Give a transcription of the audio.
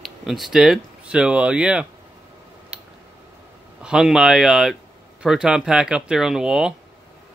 instead. So, yeah. Hung my proton pack up there on the wall.